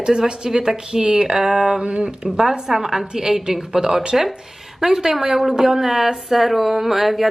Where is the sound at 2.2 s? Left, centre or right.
Right.